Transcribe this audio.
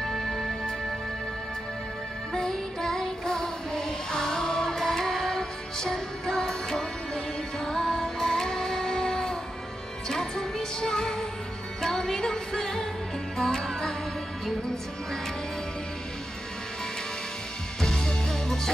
ไม่ได้ก็ไม่เอาแล้วฉันก็คงไม่รอแล้ว ถ้าเธอไม่ใช่ ก็ไม่ต้องฝืนกันต่อไปอยู่ทำไม เธอเคยบอก